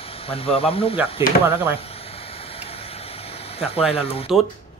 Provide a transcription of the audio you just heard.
Mình vừa bấm nút gặt chuyển qua đó các bạn. Gặt qua đây là Bluetooth.